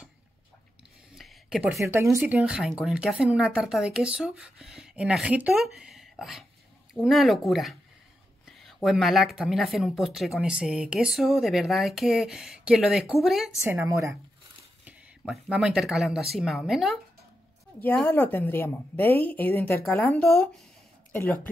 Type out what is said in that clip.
Que por cierto hay un sitio en Jaén con el que hacen una tarta de queso en ajito, una locura. O en Malac también hacen un postre con ese queso. De verdad es que quien lo descubre se enamora. Bueno, vamos intercalando así más o menos. Ya lo tendríamos. ¿Veis? He ido intercalando en los